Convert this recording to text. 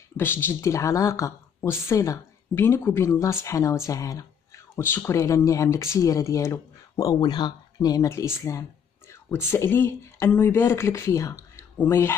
باش تجدي العلاقة والصلة بينك وبين الله سبحانه وتعالى، وتشكري على النعم الكثيرة ديالو، وأولها نعمة الإسلام، وتسأليه أنه يبارك لك فيها وما.